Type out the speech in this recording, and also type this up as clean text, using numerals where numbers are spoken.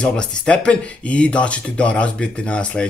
Oblasti stepen i da ćete da razbijete na sledeći.